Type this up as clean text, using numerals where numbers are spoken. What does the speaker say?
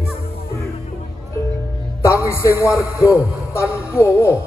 Tangising warga tan kuwawa.